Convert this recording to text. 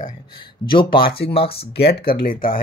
है। जो passing marks gate कर लेता है।